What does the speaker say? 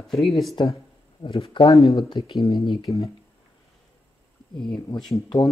Отрывисто, рывками вот такими некими. И очень тонко.